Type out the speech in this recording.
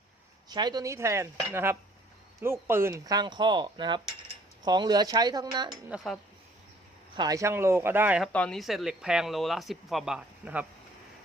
ใช้ตัวนี้แทนนะครับ ลูกปืนข้างข้อนะครับ ของเหลือใช้ทั้งนั้นนะครับ ขายช่างโลก็ได้ครับ ตอนนี้เศษเหล็กแพงโลละ10กว่าบาทนะครับ